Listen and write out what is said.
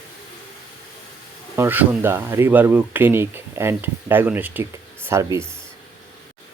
Narsunda Riverview Clinic and Diagnostic Service.